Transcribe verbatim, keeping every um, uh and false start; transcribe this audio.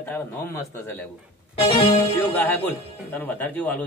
તારા નોમ મસ્ત છે લેવું. કેવું ગાહે બોલ, તને વધારે જેવું આલું.